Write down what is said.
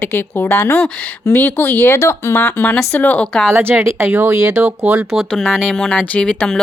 కూడాను మీకు ఏదో మా మనసులో ఒక అలజడి, అయ్యో ఏదో కోల్పోతున్నానేమో నా జీవితంలో.